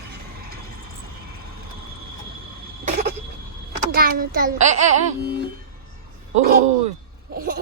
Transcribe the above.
गाणं चालू. ए ए ए, ओय.